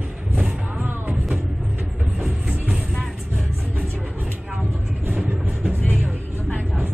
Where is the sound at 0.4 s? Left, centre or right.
Right.